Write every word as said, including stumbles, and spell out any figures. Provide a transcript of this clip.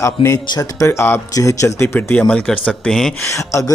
अपने छत पर आप जो है चलते फिरते अमल कर सकते हैं। अगर।